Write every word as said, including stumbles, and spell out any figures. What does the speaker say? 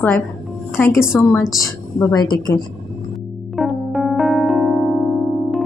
Thank you so much. Bye, take care.